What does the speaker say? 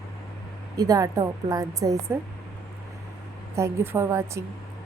ഇതാട്ടോ plant size. Thank you for watching.